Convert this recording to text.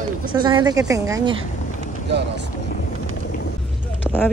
Esa es la gente que te engaña. Todavía.